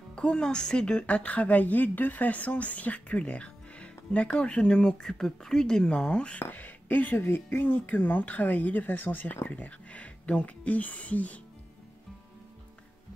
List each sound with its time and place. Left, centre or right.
0.1 s a woman's voice: centre
6.4 s speech: left
9.5 s speech: left